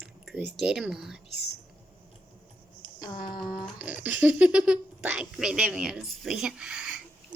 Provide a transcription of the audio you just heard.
Gözleri mavi. Aa. Takip edemiyoruz suyu.